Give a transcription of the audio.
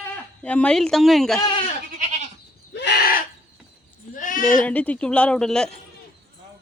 என் மயில் தங்கம் எங்க? இந்த ரெண்டு தூக்கி உள்ளார விடல.